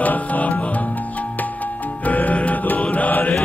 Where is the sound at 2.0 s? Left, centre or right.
Left.